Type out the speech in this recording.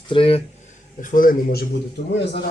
3 хвилини може бути. Тому я зараз.